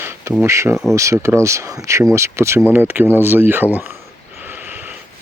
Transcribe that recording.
Тому що ось якраз чимось по цій монетки у нас заїхало.